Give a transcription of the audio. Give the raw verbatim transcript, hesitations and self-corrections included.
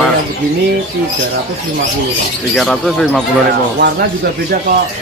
Yang begini tiga ratus lima puluh kok. tiga ratus lima puluh ribu. Warna juga beda kok.